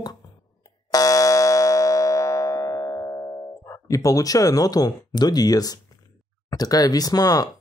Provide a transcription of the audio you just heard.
И получаю ноту до диез. Такая весьма